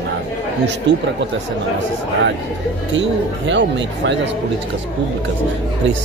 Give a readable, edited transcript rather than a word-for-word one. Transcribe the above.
Um estupro acontecendo na nossa cidade, quem realmente faz as políticas públicas precisa.